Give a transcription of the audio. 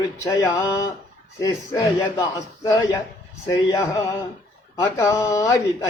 శిశ్రయదాశ్రయ శ్రియః అకారిత.